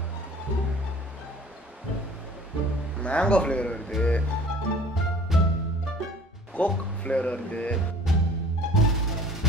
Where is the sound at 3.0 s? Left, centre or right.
Left.